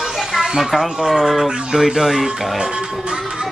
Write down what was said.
Magkaon ko doy-doy kay.